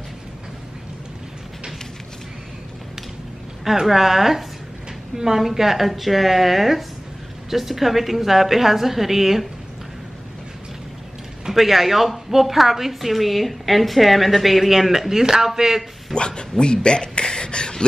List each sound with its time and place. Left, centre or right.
3.8 s a woman's voice: centre
11.4 s a woman's voice: centre
16.2 s speech: left